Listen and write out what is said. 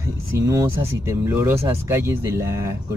Sinuosas y temblorosas calles de la